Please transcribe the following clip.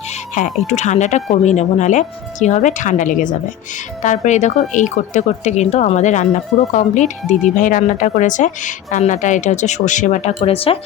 হ্যাঁ, একটু ঠান্ডাটা কমিয়ে নেবো, নাহলে কী হবে, ঠান্ডা লেগে যাবে। তারপরে দেখো এই করতে করতে কিন্তু আমাদের রান্না পুরো কমপ্লিট। দিদিভাই রান্নাটা করেছে, রান্নাটা এটা হচ্ছে সর্ষে বাটা করেছে।